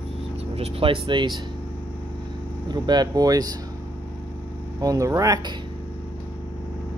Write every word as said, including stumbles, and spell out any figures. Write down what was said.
So we'll just place these little bad boys on the rack.